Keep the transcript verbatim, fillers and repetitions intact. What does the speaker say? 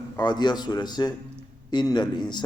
Adiyat suresi. İnnel.